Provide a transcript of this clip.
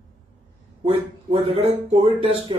वयता कडेन Covid test केलो.